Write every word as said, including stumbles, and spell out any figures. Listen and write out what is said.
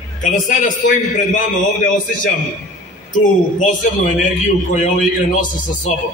Kada sada stojim pred vama ovde, osjećam tu posebnu energiju koju ove igre nose sa sobom.